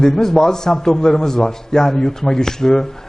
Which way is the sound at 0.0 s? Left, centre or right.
Centre.